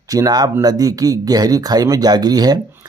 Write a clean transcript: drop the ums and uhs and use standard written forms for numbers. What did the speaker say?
चिनाब नदी की गहरी खाई में जा गिरी है।